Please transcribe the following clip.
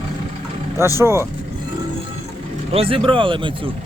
Та що? Розібрали ми цю.